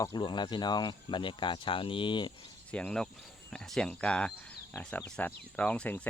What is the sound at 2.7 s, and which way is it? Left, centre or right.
Speech, centre.